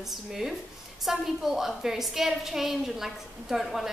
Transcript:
Move. Some people are very scared of change and like don't want to.